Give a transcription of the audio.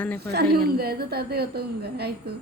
খালি উঙ্গায় তো তাতে অত উঙ্গায় খাইতো।